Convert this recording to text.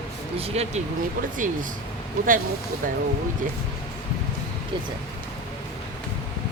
ঋষিকা কি ঘুমিয়ে পড়েছিস? কোথায় মুখ কোথায়? ও ওই যে কেছে।